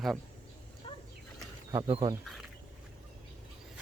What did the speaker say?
ครับ ครับทุกคน